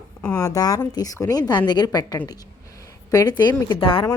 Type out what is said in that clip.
దారం తీసుకుని దాని దగ్గర పెట్టండి. పెడితే మీకు దారం.